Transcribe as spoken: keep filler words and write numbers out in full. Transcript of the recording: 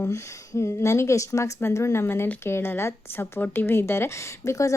ನನಗೆ ಎಷ್ಟು ಮಾರ್ಕ್ಸ್ ಬಂದರೂ ನಮ್ಮ ಮನೇಲಿ ಕೇಳಲ್ಲ, ಸಪೋರ್ಟಿವ್ ಇದ್ದಾರೆ because.